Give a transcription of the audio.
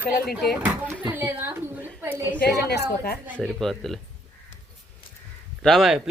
పిల్లలు తింటే కేజీ చేసుకోక. సరిపోతుంది రామా.